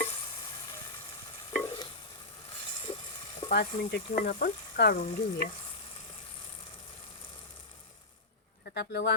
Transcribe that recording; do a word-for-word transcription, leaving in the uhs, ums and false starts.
पाच मिनटं ठेवून आपण काढून घेऊया. आता आपलं वांग.